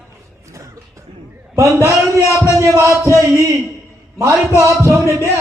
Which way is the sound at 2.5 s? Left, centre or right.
Right.